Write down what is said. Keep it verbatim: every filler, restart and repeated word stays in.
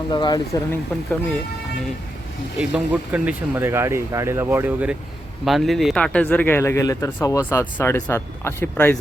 गाडीचं रनिंग पण कमी आहे आणि एकदम गुड कंडिशनमध्ये गाडी आहे. गाडीला बॉडी वगैरे बांधलेली आहे. टाटा जर घ्यायला गेले तर सव्वा सात, साडेसात अशी प्राईस.